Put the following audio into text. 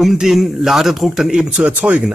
Um den Ladedruck dann eben zu erzeugen.